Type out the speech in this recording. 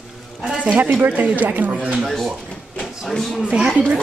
Say happy birthday to Jack and Elise. Say happy birthday.